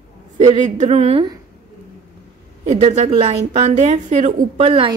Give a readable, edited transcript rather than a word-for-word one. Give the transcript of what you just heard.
फिर इद्धरों इद्धर तक लाइन पांदे आं, फिर उप्पर लाइन।